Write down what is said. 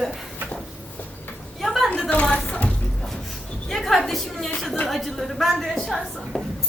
Ya bende de varsa? Ya kardeşimin yaşadığı acıları ben de yaşarsam?